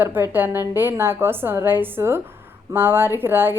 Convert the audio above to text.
పెట్టానండి. నా కోసం రైసు, మా వారికి రాగి.